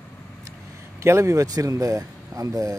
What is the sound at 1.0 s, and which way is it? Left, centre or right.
Speech, right.